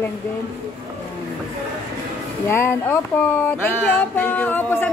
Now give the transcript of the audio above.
Lang din. Yan. Yan, opo. Thank you, opo. Ma'am, thank you po. Opo sa